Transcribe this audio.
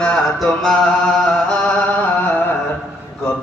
তোমার।